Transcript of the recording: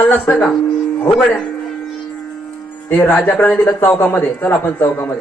नसतं का? हो गड्या. ते राजाकडे दिलं चौकामध्ये, चल आपण चौकामध्ये.